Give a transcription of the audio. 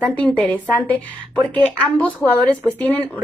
Interesante porque ambos jugadores pues tienen